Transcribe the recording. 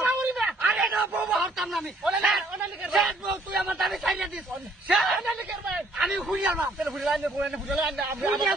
আরে না বউ হরতাম না আমি। শেষ বউ, তুই আমার দাবি ছাইড়া দিস. আমি হুইয়ালাম। হুইয়া।